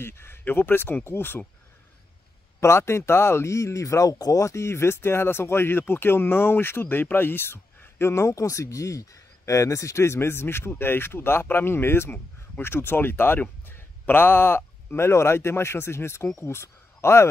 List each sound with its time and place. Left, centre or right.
0.0 s speech: left
2.6 s speech: left